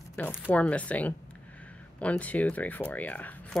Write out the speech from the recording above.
No, 4 missing. 1, 2, 3, 4. Yeah, 4.